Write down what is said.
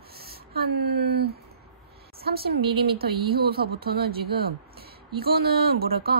한 30mm 이후서부터는 지금 이거는 뭐랄까?